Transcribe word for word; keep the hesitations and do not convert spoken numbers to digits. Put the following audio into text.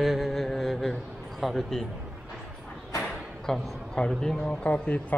えー、カルディーノ。カカルディーノ coffee.